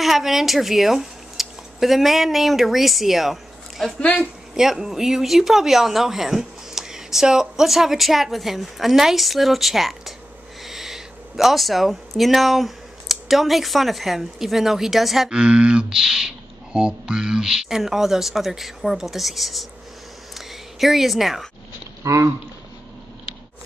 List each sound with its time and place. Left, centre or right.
0.0 s speech: centre
4.0 s a woman's voice: centre
4.6 s speech: centre
20.3 s a sound: centre
22.0 s speech: right